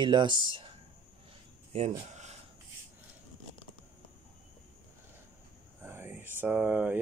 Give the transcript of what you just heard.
Milas. Yan. Ay, so,